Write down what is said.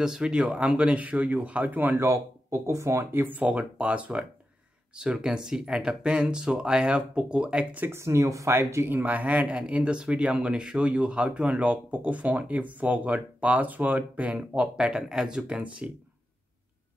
This video I'm going to show you how to unlock Pocophone if forgot password. So you can see at the pin. So I have Poco X6 Neo 5G in my hand, and in this video I'm going to show you how to unlock Pocophone if forgot password, pin or pattern, as you can see.